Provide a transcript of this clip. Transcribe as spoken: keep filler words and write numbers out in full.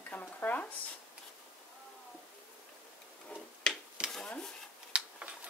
Come across. One.